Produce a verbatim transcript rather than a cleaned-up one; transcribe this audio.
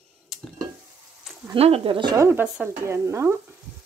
هنا غادي نرجعوا البصل ديالنا.